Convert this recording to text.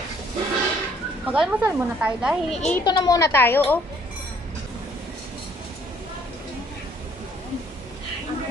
Mag-almusal muna tayo dahil ito na muna tayo, oh.